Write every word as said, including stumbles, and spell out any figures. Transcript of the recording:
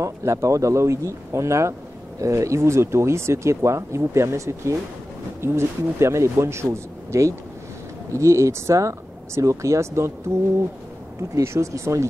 La parole d'Allah où il dit, on a, euh, il vous autorise ce qui est quoi? Il vous permet ce qui est, il vous, il vous permet les bonnes choses. Jade, il dit, et ça, c'est le qiyas dans tout, toutes les choses qui sont liées.